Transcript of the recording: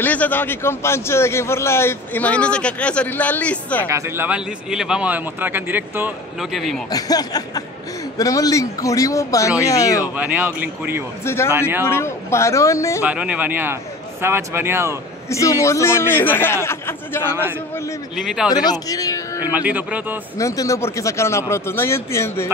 Listo, estamos aquí con Pancho de Game for Life. Imagínense que acaba de salir la lista. Acaba de salir la banlist y les vamos a demostrar acá en directo lo que vimos. Tenemos Linkuriboh baneado. Prohibido, baneado Linkuriboh. Se llama Linkuriboh, Barone. Barone baneada. Savage baneado. Y Summon Limit. Se llama Summon Limit. Limitado tenemos el maldito Protos. No entiendo por qué sacaron a Protos, nadie entiende.